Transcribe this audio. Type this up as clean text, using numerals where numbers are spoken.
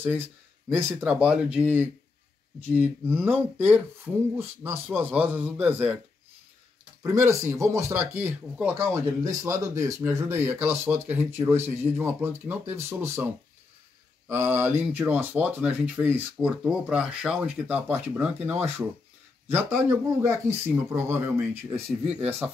Vocês nesse trabalho de não ter fungos nas suas rosas do deserto. Primeiro assim, vou mostrar aqui, vou colocar onde? Desse lado ou desse, me ajuda aí. Aquelas fotos que a gente tirou esses dias de uma planta que não teve solução. A Aline tirou umas fotos, né? A gente fez, cortou para achar onde que está a parte branca e não achou. Já está em algum lugar aqui em cima, provavelmente, essa.